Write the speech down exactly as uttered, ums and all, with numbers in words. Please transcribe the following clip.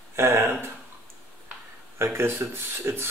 And I guess it's it's.